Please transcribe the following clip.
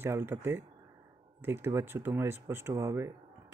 জালটাতে, দেখতে পাচ্ছ তোমরা স্পষ্টভাবে।